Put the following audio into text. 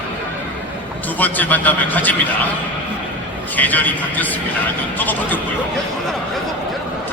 두 번째 만남을 가집니다. 계절이 바뀌었습니다. 눈도도 바뀌었고요.